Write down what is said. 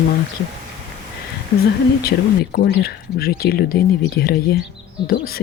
Маків. Взагалі червоний колір в житті людини відіграє досить.